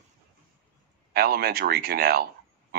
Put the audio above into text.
Alimentary canal.